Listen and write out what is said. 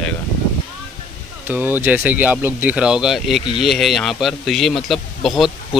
तो जैसे कि आप लोग दिख रहा होगा, एक ये है यहाँ पर, तो ये मतलब बहुत।